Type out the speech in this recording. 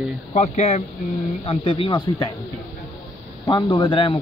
Qualche anteprima sui tempi. Quando vedremo